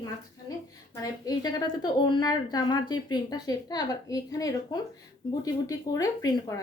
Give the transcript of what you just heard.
মাঝখানে মানে এই জায়গাটাতে তো ওড়নার জামার যে প্রিন্টটা সেটা, আবার এখানে এরকম বুটি বুটি করে প্রিন্ট করা।